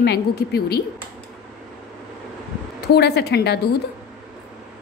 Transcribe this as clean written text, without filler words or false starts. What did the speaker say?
Mango की puree, थोड़ा सा ठंडा दूध।